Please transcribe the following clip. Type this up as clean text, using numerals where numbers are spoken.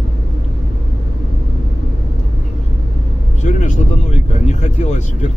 Все время что-то новенькое. Не хотелось.